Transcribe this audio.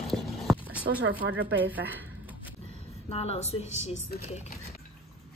稍稍放点白饭，拿冷水稀释开开。